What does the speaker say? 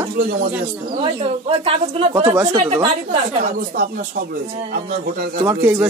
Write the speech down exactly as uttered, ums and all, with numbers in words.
জমা দিয়ে আসতে হবে। ওই কাগজগুলো। কত বয়স কত তোমার? কাগজ তো আপনার সব রয়েছে, আপনার ভোটার কার্ড। তোমার কি এই?